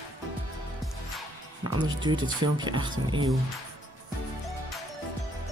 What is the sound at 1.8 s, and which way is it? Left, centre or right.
Speech, centre.